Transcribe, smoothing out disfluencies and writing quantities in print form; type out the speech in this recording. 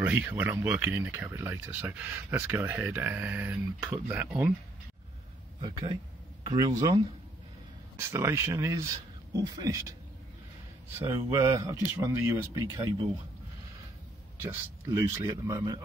When I'm working in the Kabbit later. So let's go ahead and put that on. Okay, grill's on. Installation is all finished. So I've just run the USB cable just loosely at the moment.